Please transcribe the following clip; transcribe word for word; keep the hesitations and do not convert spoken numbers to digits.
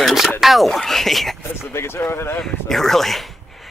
Ow! That's the biggest arrowhead I ever saw. You really?